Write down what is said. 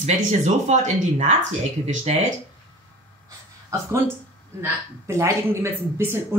Werde ich hier sofort in die Nazi-Ecke gestellt? Aufgrund einer Beleidigung, die mir jetzt ein bisschen